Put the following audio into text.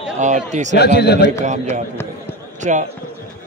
और तीसरा रन लेने में कामयाब हुए। चार।